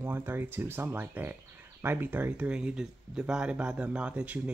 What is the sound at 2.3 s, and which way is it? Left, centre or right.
Speech, centre.